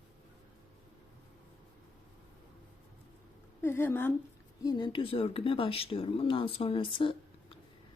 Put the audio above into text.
Ve hemen yine düz örgüme başlıyorum. Bundan sonrası.